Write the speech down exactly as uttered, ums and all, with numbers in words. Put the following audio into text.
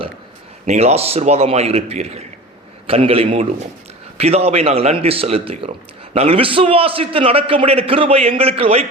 நீங்கள் ஆசீர்வாதமாய் இருப்பீர்கள். கண்களை மூடுவோம். பிதாவை நாங்கள் நன்றி செலுத்துகிறோம். நாங்கள் விசுவாசித்து நடக்க முடியாத கிருபை எங்களுக்கு வை.